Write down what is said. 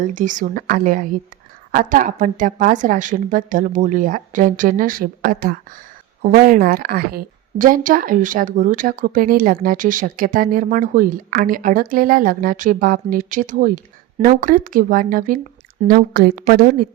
दिसून आले आहेत. आता आपण त्या पाच राशींबद्दल बोलूया ज्यांचे नशीब आता वळणार आहे, ज्यांच्या आयुष्यात गुरुच्या कृपेने लग्नाची शक्यता निर्माण होईल आणि अडकलेल्या लग्नाची बाब निश्चित होईल. नोकरीत किंवा नवीन नोकरीत पदोन्नती.